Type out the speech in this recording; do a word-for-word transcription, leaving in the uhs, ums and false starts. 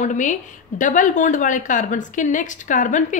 में double bond वाले carbon के नेक्स्ट कार्बन पे।